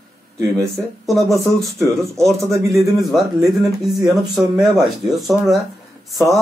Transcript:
Düğmesi. Buna basılı tutuyoruz. Ortada bir ledimiz var. Ledimiz yanıp sönmeye başlıyor. Sonra sağa